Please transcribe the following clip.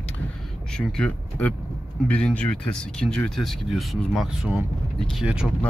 Çünkü hep birinci vites, ikinci vites gidiyorsunuz maksimum. İkiye çok.